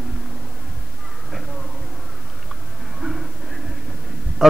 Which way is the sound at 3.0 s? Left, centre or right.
Right.